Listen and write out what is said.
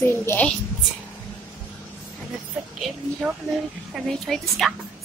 Yet. And I freaking and I tried to scan.